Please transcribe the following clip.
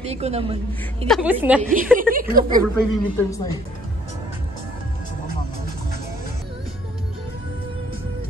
Hindi ko naman. Tapos na. October pa yung midterms na eh.